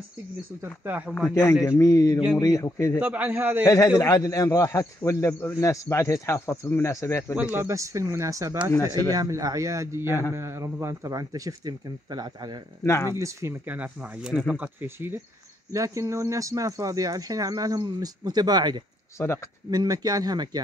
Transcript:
تجلس وترتاح وما مكان جميل ومريح وكذا. طبعا هذا هل هذه العادة الآن راحت ولا الناس بعدها تحافظ في المناسبات ولا والله بس في المناسبات، أيام الأعياد، أيام رمضان. طبعا أنت شفت يمكن طلعت على نعم. نجلس في مكانات معينة فقط في شيلة، لكنه الناس ما فاضية الحين، أعمالهم متباعدة. صدقت. من مكانها مكان.